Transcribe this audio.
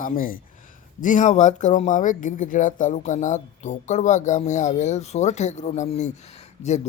સામે. જી હા, વાત કરવામાં આવે ગીરગઢડા તાલુકાના ધોકડવા ગામે આવેલ સોરઠ એગ્રો નામની જે.